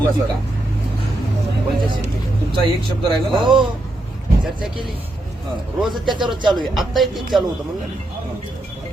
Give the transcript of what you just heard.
होती का? पंचशील. तुमचा एक शब्द राहिला ना. हो, चर्चा केली. रोज त्याच्यावरच चालू आहे. आत्ताही तेच चालू होतं म्हणलं.